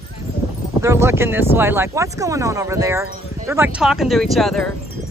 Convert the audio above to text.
They're looking this way like, what's going on over there? They're like talking to each other.